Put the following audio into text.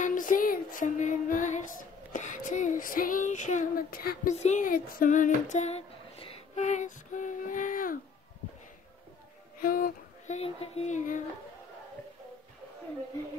Sensation, my time is it, time.